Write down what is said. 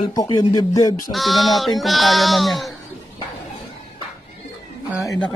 Salpok yung dibdib. So tingnan natin kung kaya na niya.